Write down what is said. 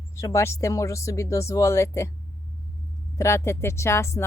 Що, бачите, можу собі дозволити тратити час на